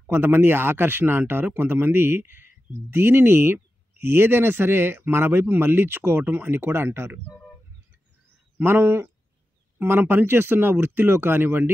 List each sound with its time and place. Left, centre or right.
0.1 s speech: right
8.6 s speech: right